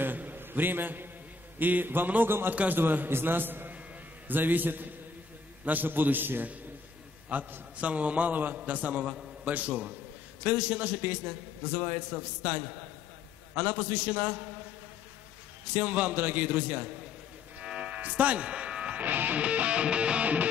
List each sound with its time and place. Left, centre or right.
0.0 s a sound: right
1.6 s a man's voice: right
2.5 s music: right
2.8 s a man's voice: right
8.5 s music: right
9.0 s a man's voice: centre
9.4 s a man's voice: right
13.6 s music: right
15.7 s music: right
19.0 s music: right